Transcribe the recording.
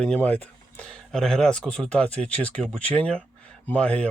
Принимает регресс, консультации, чистки, обучения, магия.